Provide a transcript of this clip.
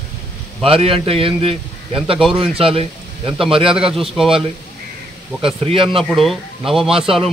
భార్య అంటే ఏంది, ఎంత గౌరవించాలి, ఎంత మర్యాదగా చూసుకోవాలి. ఒక స్త్రీ అన్నప్పుడు నవమాసాలు.